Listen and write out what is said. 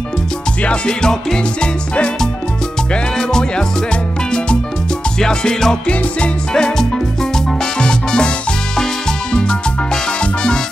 Si así lo quisiste, ¿qué le voy a hacer? Si así lo quisiste.